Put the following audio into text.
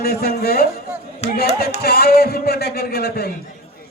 संघ तिघांच्या चार वेळा सुपर टॅकल केला ताई.